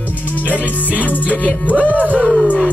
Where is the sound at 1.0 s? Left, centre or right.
Left.